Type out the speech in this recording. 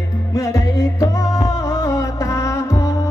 เมื่อใดก็ตาม